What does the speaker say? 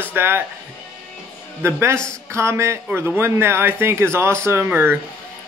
That the best comment, or the one that I think is awesome, or